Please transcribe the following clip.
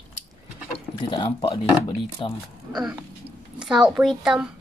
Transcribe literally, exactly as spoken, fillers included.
Kita tak nampak dia sebab dia hitam. Ah. Sauk pun hitam.